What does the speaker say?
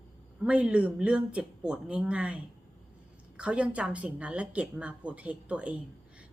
ไม่ลืมเรื่องเจ็บปวดง่ายๆ เขายังจำสิ่งนั้นและเก็บมา protect ตัวเอง